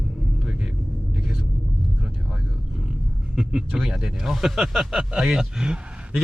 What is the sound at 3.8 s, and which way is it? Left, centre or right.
Speech, centre.